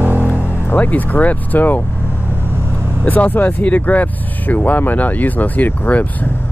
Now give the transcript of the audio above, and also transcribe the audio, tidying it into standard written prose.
I like these grips too. This also has heated grips. Shoot, why am I not using those heated grips?